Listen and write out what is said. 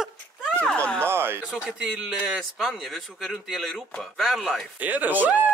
Shit vad nice. Jag ska åka till Spanien, vi ska åka runt i hela Europa. Vanlife. Är det så?